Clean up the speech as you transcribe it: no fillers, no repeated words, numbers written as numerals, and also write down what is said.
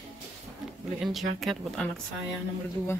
Beliin jaket buat anak saya nomor 2.